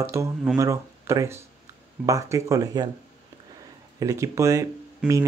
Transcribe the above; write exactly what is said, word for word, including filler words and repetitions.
Dato número tres. Básquet colegial. El equipo de